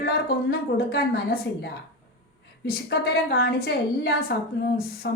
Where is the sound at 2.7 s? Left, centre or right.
Left.